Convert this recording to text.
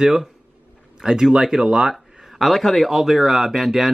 I do like it a lot. I like how they all their bandana.